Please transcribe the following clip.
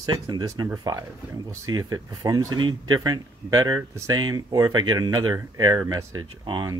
6 and this number 5, and we'll see if it performs any different, better, the same, or if I get another error message on